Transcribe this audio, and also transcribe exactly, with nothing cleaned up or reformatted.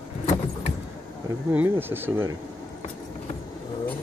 Goedemiddag, сударь.